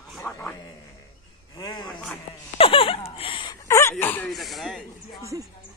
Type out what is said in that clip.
Ayo, dari kita.